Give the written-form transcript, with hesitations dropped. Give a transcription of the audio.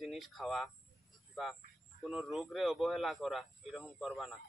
জিনিস খাওয়া বা কোনো রোগরে অবহেলা করা, এরকম করবা না।